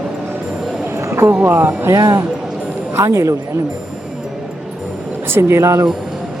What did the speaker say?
ကိုဟိုကအရန်အားငယ်လို့လေအဲ့လိုမျိုးအဆင်ပြေလားလို့။